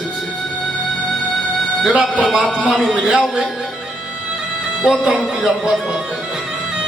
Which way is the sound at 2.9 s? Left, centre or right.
Centre.